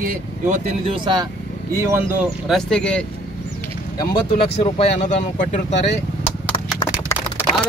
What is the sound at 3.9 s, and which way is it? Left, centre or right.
Speech, left.